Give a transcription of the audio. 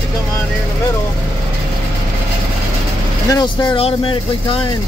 To come on here in the middle, and then it'll start automatically tying.